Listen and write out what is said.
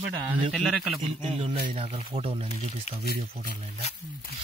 తెల్ల రెక్కల ఇల్లు ఉన్నది, నాకు ఫోటో ఉన్నది, నేను చూపిస్తా, వీడియో ఫోటో ఉన్నది.